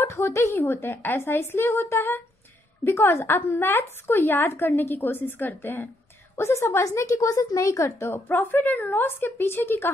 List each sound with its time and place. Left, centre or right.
0.0 s a woman's voice: left
0.6 s a woman's voice: left
7.0 s speech: left
8.1 s speech: left